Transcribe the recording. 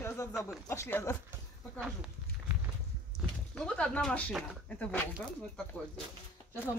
Азат забыл. Пошли, Азат, покажу. Ну вот одна машина. Это Волга. Вот такое дело. Сейчас вам.